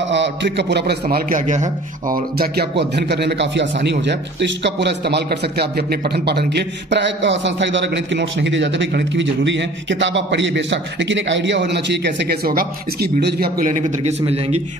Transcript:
Trick का पूरा पूरा इस्तेमाल किया गया है और जाकि आपको अध्ययन करने में काफी आसानी हो जाए, तो इसका पूरा इस्तेमाल कर सकते हैं आप भी अपने पठन पाठन के लिए। प्राय संस्था के द्वारा गणित के नोट्स नहीं दिए जाते, भाई गणित की भी जरूरी है, किताब आप पढ़िए बेशक, लेकिन एक आइडिया हो जाना चाहिए कैसे कैसे होगा। इसकी वीडियोज भी आपको लेने के तरीके से मिल जाएंगी।